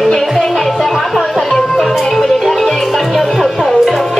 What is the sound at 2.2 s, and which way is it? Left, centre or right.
Music, centre.